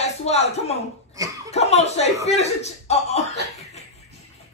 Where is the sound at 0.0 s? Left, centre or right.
Left.